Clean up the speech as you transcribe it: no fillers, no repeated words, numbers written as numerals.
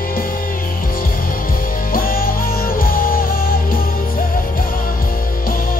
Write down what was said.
Where the wild wolves have gone.